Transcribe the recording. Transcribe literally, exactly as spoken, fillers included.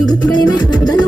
गले में हार।